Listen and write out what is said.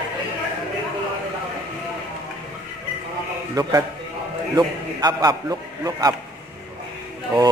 Look up, up, look up. Oh.